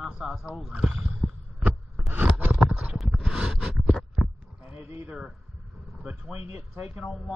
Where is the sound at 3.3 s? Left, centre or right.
Centre.